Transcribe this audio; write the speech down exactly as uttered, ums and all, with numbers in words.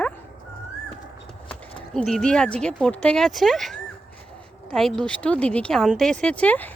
দিদি আজকে পড়তে গেছে, তাই দুষ্টু দিদিকে আনতে এসেছে।